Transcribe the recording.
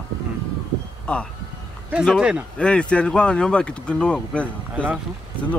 Ah. Pesa tena? Si alikuwa ananiomba kitu kidogo pesa. Alafu? Si ndio?